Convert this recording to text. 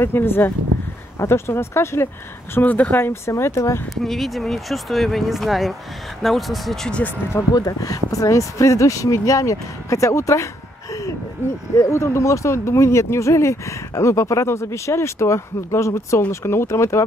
Нельзя. А то, что у нас кашель, что мы задыхаемся, мы этого не видим, не чувствуем и не знаем. На улице сегодня чудесная погода по сравнению с предыдущими днями. Хотя утром думала, что, думаю, нет, неужели, ну, по прогнозу обещали, что должно быть солнышко, но утром это